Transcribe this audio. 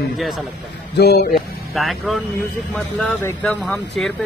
मुझे ऐसा लगता है। जो बैकग्राउंड म्यूजिक मतलब एकदम हम चेयर पे।